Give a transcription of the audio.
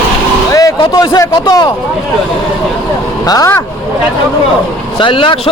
এই কত হয়েছে? কত? হ্যাঁ, 4 লাখ।